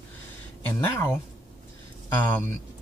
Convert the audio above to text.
And now,